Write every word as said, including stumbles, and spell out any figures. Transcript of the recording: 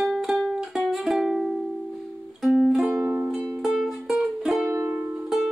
(no speech)